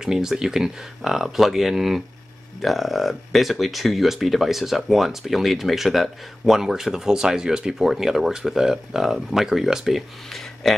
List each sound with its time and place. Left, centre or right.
0.0 s speech: centre